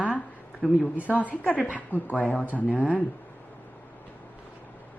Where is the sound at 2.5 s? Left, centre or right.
Left.